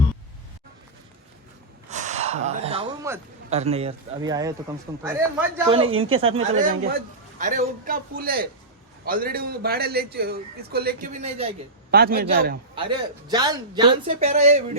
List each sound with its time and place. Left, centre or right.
1.9 s gasp: right
3.5 s a man's voice: right
11.9 s a man's voice: right
12.7 s a man's voice: centre